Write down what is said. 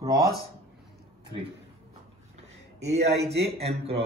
Cross 3, Aij m cross.